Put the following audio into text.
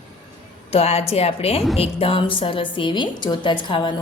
તો આજે આપણે એકદમ સરસ એવી જોતા જ ખાવાનું.